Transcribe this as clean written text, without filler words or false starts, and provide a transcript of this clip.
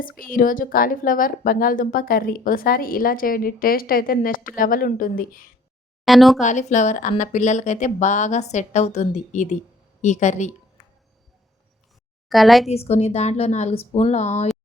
Recipe ఈరోజు cauliflower బంగాళదుంప curry. ఒకసారి ఇలా చేయండి, టేస్ట్ అయితే నెక్స్ట్ లెవెల్ ఉంటుంది. నేను కాలీఫ్లవర్ అన్న పిల్లలకైతే బాగా సెట్ అవుతుంది ఇది ఈ కర్రీ. కళాయి తీసుకొని దాంట్లో 4 స్పూన్ల ఆయిల్.